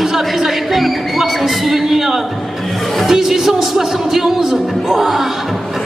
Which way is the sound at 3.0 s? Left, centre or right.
Centre.